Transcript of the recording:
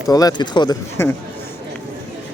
Туалет, відходи.